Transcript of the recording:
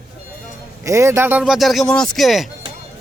এ ডাটার বাজার কেমন আজকে?